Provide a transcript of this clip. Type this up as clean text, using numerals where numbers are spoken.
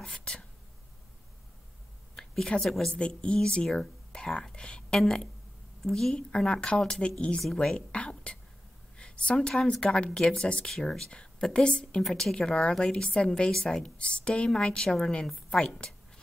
Because it was the easier path. And we are not called to the easy way out. Sometimes God gives us cures, but this in particular, Our Lady said in Bayside, stay my children and fight.